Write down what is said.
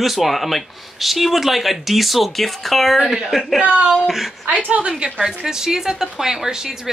Goose want? I'm like, she would like a Diesel gift card. No, I tell them gift cards because she's at the point where she's really.